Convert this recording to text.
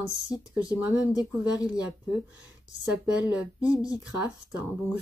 Un site que j'ai moi-même découvert il y a peu qui s'appelle Beebeecraft. Donc